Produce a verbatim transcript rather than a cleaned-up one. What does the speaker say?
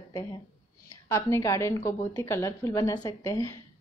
सकते हैं, अपने गार्डन को बहुत ही कलरफुल बना सकते हैं।